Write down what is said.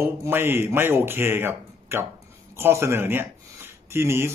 ไม่โอเคกับข้อเสนอเนี่ย ที่นี้